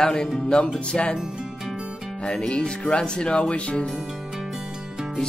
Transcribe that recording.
Down in number 10, and he's granting our wishes. He's